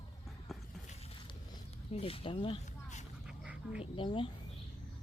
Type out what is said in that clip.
Lik dam ma. Lik dam ma.